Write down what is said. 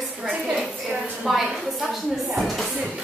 Correct me if my perception is.